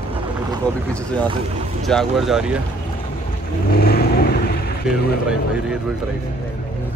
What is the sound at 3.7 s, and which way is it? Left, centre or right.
Vehicle, left.